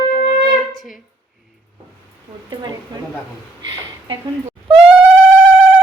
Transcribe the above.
বলছে পড়তে পারে এখন। এখন।